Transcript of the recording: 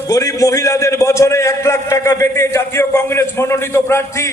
গরিব মহিলাদের বছরে 1 লাখ টাকা পেতে জাতীয় কংগ্রেস মনোনীত প্রার্থী।